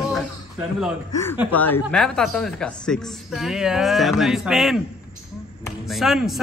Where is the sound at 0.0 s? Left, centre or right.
Centre.